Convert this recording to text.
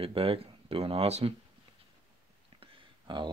Right back, doing awesome.